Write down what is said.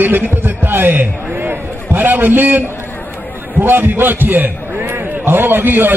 Kele kitesetai barak olin ko kakikochi ako kakiyochi.